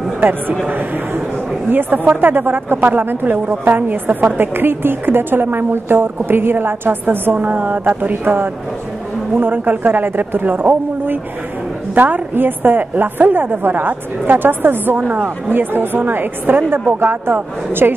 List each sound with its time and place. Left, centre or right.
0.2 s a woman's voice: right
7.3 s a woman's voice: right